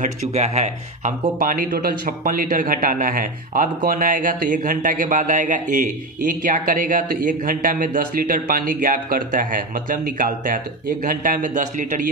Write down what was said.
घट चुका है। हमको पानी टोटल 56 लीटर घटाना है। अब कौन आएगा, तो 1 घंटा के बाद आएगा ए। ए क्या करेगा, तो 1 घंटा में 10 लीटर पानी गैप करता है, मतलब निकालता है। तो 1 घंटा में 10 लीटर ये।